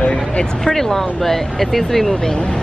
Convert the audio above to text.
It's pretty long, but it seems to be moving.